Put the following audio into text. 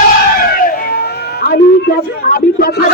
আমি কথা।